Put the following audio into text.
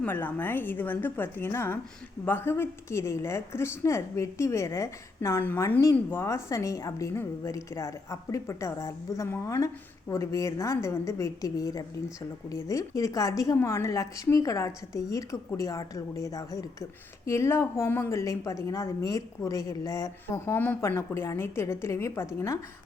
இல்லாமல் இது வந்து பார்த்திங்கன்னா பகவத்கீதையில் கிருஷ்ணர் வெட்டி வேற நான் மண்ணின் வாசனை அப்படின்னு விவரிக்கிறார். அப்படிப்பட்ட ஒரு அற்புதமான ஒரு வேர் தான் அந்த வந்து வெட்டி வேர் அப்படின்னு சொல்லக்கூடியது. இதுக்கு அதிகமான லக்ஷ்மி கடாட்சத்தை ஈர்க்கக்கூடிய ஆற்றல் உடையதாக இருக்குது. எல்லா ஹோமங்கள்லையும் பார்த்திங்கன்னா அது மேற்கூரைகளில் ஹோமம் பண்ணக்கூடிய அனைத்து இடத்துலையுமே பார்த்திங்கன்னா.